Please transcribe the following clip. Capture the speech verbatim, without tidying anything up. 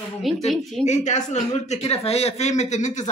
انت- انت- انت. انت أصلا قلت كده، فهي فهمت ان انت.